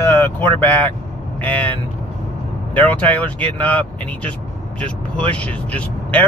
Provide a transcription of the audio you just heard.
Quarterback, and Darrell Taylor's getting up, and he just pushes just.